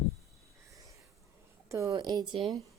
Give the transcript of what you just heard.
তো এই যে।